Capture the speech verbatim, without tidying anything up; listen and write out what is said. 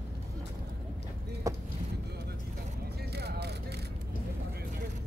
你先下好了，先。